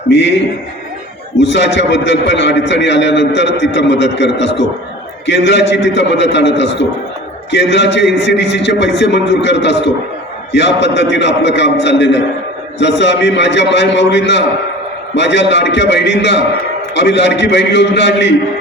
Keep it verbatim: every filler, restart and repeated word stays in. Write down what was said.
मी ऊसाच्या बद्दल पण अडचणी आल्यानंतर तिथं मदत करत असतो, केंद्राची तिथं मदत आणत असतो, केंद्राचे एनसीडीसीचे पैसे मंजूर करत असतो. या पद्धतीनं आपलं काम चाललेलं आहे. जसं आम्ही माझ्या माय माऊलींना, माझ्या लाडक्या बहिणींना आम्ही लाडकी बहीण योजना आणली.